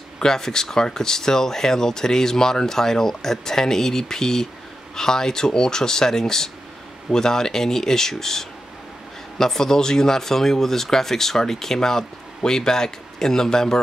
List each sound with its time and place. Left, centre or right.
0.2 s speech: centre